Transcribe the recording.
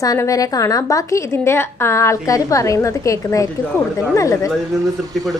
അവസാനം വരെ കാണാം. ബാക്കി ഇതിന്റെ ആൾക്കാർ പറയുന്നത് കേൾക്കുന്നതായിരിക്കും കൂടുതൽ നല്ലത്. ഉള്ളതിൽ നിന്ന് തൃപ്തിപ്പെടു.